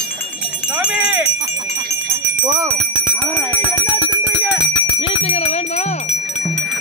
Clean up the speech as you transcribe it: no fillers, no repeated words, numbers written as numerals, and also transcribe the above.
சாமி. ஓ, என்ன தின்றீங்க? பீச்சுங்கிற வேணுமா?